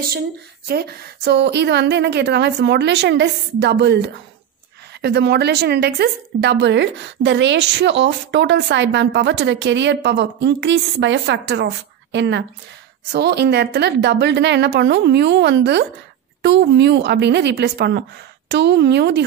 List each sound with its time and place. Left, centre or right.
0.7 s speech: right